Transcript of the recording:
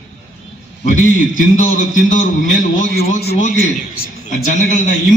ಬರೀ ತಿಂದವರು ತಿಂದವ್ರು ಮೇಲೆ ಹೋಗಿ ಹೋಗಿ ಹೋಗಿ ಆ ಜನಗಳನ್ನ.